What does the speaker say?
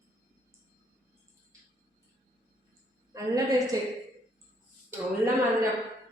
നല്ല ടേസ്റ്റ്, നല്ല മധുരം.